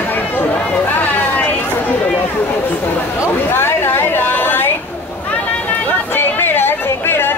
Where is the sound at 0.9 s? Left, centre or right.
Left.